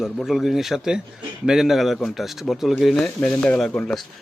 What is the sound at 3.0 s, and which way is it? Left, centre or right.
Speech, left.